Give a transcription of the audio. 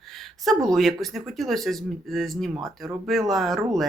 Все було, якось не хотілося знімати. Робила рулет.